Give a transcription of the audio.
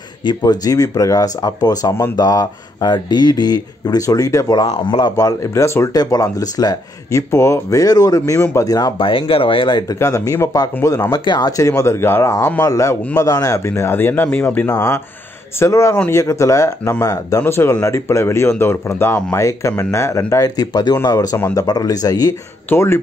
இப்போ ஜிவி பிரகாஷ், அப்போது சமந்தா, டிடி, இப்படி சொல்லிக்கிட்டே போகலாம், அமலாபால், இப்படிலாம் சொல்லிட்டே போகலாம் அந்த லிஸ்ட்டில். இப்போது வேறொரு மீமும் பார்த்தீங்கன்னா பயங்கர வயலாகிட்டு இருக்கு. அந்த மீமை பார்க்கும்போது நமக்கே ஆச்சரியமாக தான் இருக்குது, ஆமாம் இல்லை உண்மைதானே அப்படின்னு. அது என்ன மீம் அப்படின்னா, செல்வராகவன் இயக்கத்தில் நம்ம தனுஷர்கள் நடிப்பில் வெளியே வந்த ஒரு படம் தான் மயக்கம் என்ன. 2011 வருஷம் அந்த படம் ரிலீஸ் ஆகி தோல்வி.